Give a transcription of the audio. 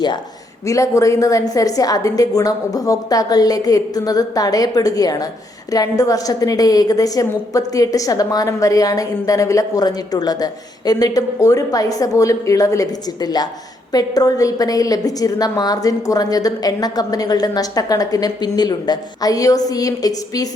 വില കുറയുന്നതനുസരിച്ച് അതിന്റെ ഗുണം ഉപഭോക്താക്കളിലേക്ക് എത്തുന്നത് തടയപ്പെടുകയാണ്. 2 വർഷത്തിനിടെ ഏകദേശം 38% വരെയാണ് ഇന്ധനവില കുറഞ്ഞിട്ടുള്ളത്. എന്നിട്ടും ഒരു പൈസ പോലും ഇളവ് ലഭിച്ചിട്ടില്ല. പെട്രോൾ വിൽപ്പനയിൽ ലഭിച്ചിരുന്ന മാർജിൻ കുറഞ്ഞതും എണ്ണക്കമ്പനികളുടെ നഷ്ടക്കണക്കിന് പിന്നിലുണ്ട്. IOCയും HP.